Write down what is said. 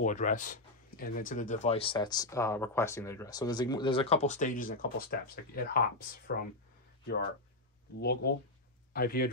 Address and then to the device that's requesting the address. So there's a couple stages and a couple steps. Like it hops from your local IP